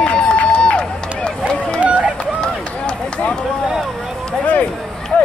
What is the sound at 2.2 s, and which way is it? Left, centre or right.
Run, left.